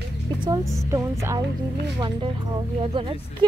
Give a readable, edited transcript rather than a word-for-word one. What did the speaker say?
It's all stones. I really wonder how we are gonna